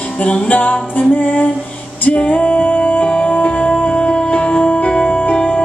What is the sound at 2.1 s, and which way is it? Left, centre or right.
Music, left.